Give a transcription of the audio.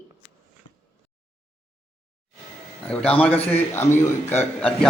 আর ওটা আমার কাছে আমি ওই আর কি।